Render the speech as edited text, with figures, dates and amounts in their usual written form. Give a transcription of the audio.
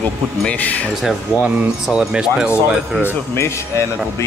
We'll put mesh. We'll just have one solid mesh plate all the way through. One solid piece of mesh, and it'll be